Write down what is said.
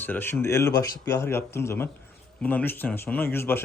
Mesela şimdi 50 başlık bir ahır yaptığım zaman bundan 3 sene sonra 100 baş.